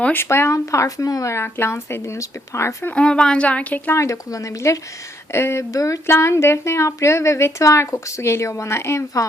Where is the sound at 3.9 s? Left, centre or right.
Left.